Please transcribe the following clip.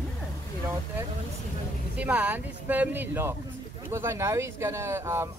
See later. You see my hand is firmly locked because I know he's gonna.